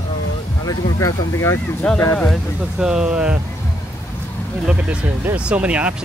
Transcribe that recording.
Unless you want to grab something else, you No. Grab it. Let's go. Let me look at this here. There's so many options.